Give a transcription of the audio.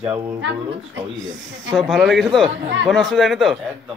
যা বললো সবই আছে। সব ভালো লেগেছে তো? কোনো অসুবিধা হয়নি তো? একদম।